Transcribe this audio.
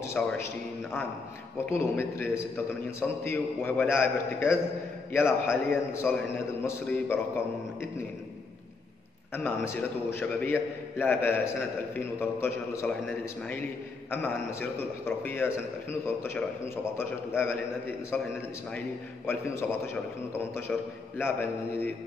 29 عام، وطوله متر 86 سنتي، وهو لاعب ارتكاز يلعب حاليا لصالح النادي المصري برقم 2. أما عن مسيرته الشبابية لعب سنة 2013 لصالح النادي الإسماعيلي. أما عن مسيرته الاحترافية سنة 2013-2017 لعب لصالح النادي الإسماعيلي، و2017-2018 لعب.